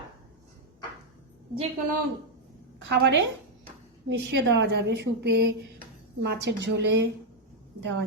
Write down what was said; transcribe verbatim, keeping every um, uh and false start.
যে কোনো খাবারে মিশিয়ে দেওয়া যাবে, স্যুপে, মাছের ঝোলে দেওয়া।